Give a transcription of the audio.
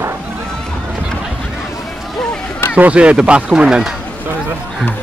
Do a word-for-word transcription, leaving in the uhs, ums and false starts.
So I heard the bath coming then.